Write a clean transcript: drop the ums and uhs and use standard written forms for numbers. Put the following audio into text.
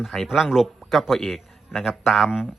ให้พลังลบกับพระเอกนะครับตาม